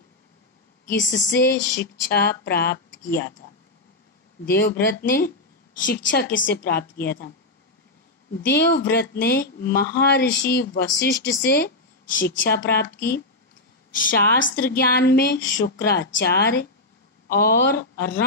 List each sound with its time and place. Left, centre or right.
0.8 s speech: left
4.5 s speech: left
8.4 s speech: left